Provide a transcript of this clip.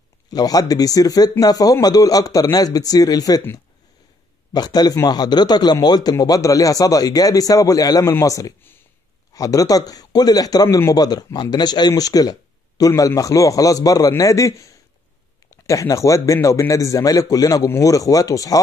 لو حد بيثير فتنة فهم دول أكتر ناس بتثير الفتنة. بختلف مع حضرتك لما قلت المبادرة ليها صدى إيجابي سببه الإعلام المصري. حضرتك كل الاحترام للمبادرة، ما عندناش أي مشكلة، طول ما المخلوع خلاص بره النادي إحنا اخوات بينا وبين نادي الزمالك، كلنا جمهور اخوات وأصحاب.